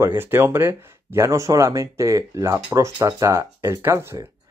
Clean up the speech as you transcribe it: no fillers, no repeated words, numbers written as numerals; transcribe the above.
Porque este hombre ya no solamente la próstata, el cáncer,